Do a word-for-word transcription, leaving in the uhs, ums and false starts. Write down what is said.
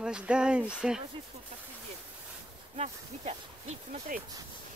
Наслаждаемся. Ложись тут, посиди. На, Митя, Мить, смотри.